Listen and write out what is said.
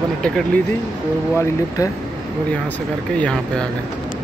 मैंने टिकट ली थी और वो वाली लिफ्ट है और यहाँ से करके यहाँ पे आ गए।